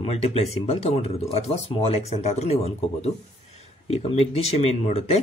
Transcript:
Multiply symbol ತಗೊಂಡಿರೋದು, ಅಥವಾ small X ಅಂತಾದರೂ ನೀವು ಅನ್ಕೋಬೋದು. ಈಗ ಮೆಗ್ನೀಷಿಯಂ ಏನು ಮಾಡುತ್ತೆ?